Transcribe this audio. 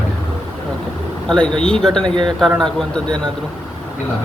Okay, ಅಲ್ಲ, ಈಗ ಈ ಘಟನೆಗೆ ಕಾರಣ ಆಗುವಂಥದ್ದು ಏನಾದರೂ? ಇಲ್ಲ.